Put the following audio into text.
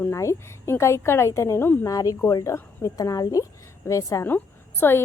ఉన్నాయి. ఇంకా ఇక్కడైతే నేను మ్యారీగోల్డ్ విత్తనాల్ని వేశాను. సో.